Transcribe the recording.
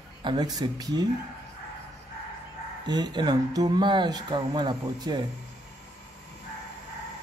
avec ses pieds et elle endommage carrément la portière.